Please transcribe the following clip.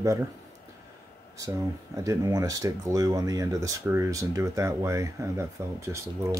Better. So I didn't want to stick glue on the end of the screws and do it that way. And that felt just a little.